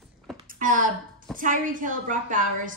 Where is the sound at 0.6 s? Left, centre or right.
Right.